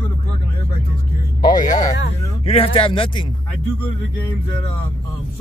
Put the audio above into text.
In the parking lot, everybody takes care of you. Oh, yeah. You know? You didn't have to have nothing. I do go to the games at.